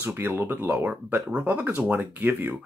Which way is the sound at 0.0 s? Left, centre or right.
Right.